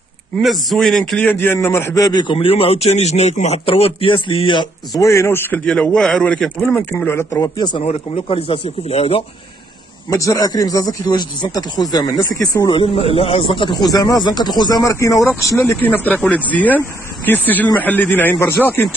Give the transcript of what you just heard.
الناس زوينين، clients ديالنا مرحبا بكم. اليوم عاوتاني جبنا لكم واحد trois pièces اللي هي زوينة والشكل ديالها واعر، ولكن قبل ما نكملوا على trois pièces غنوريكم localisation كيف العادة. متجر اكريم زازا كيتواجد في زنقه الخزامه. الناس اللي كيسولوا على زنقه الخزامه، زنقه الخزامه راه كاينه ورا القشله اللي كاينه في طريق ولاد زيان، كاين السجل المحلي ديال عين برجه، كاين.